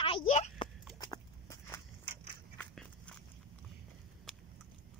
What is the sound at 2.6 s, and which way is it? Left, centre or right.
Biting, centre.